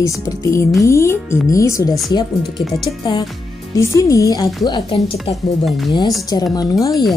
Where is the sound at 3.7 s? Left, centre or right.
Centre.